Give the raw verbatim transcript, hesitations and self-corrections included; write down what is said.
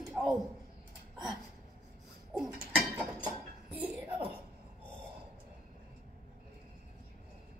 Oh. Ah. Oh. Yeah.